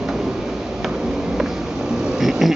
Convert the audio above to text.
(no speech)